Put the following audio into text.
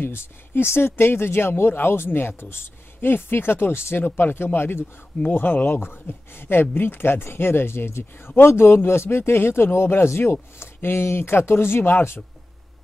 E 70 de amor aos netos. E fica torcendo para que o marido morra logo. É brincadeira, gente. O dono do SBT retornou ao Brasil em 14 de março.